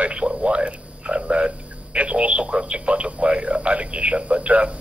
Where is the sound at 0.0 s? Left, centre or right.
Right.